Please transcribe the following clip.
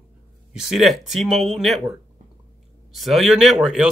You see that? T-Mobile network. Cellular network,